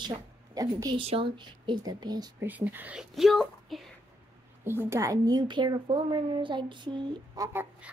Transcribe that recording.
Deshaun is the best person. Yo, and he got a new pair of foam runners, I see.